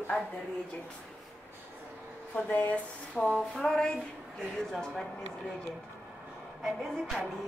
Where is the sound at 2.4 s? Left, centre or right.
Left.